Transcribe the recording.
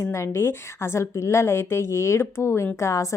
అసలు పిల్లలైతే ఏడుపు ఇంకా అసలు.